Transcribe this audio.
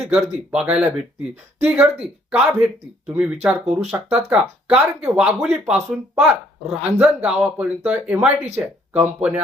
गर्दी बघायला भेटती. ती गर्दी का भेटती, तुम्ही विचार करू शकतात का? कारण की वाघोली पासून पार रांजण गावापर्यंत MIDC कंपन्या.